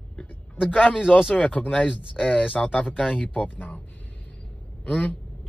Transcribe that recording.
The Grammys also recognized South African hip hop now.